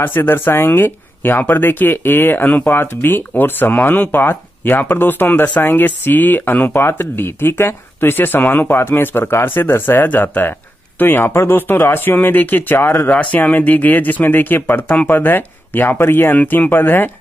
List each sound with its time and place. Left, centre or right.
0.0 s speech: left